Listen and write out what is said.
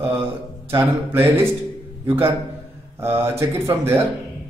channel playlist. You can check it from there.